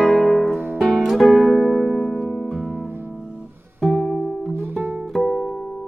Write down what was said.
(no speech)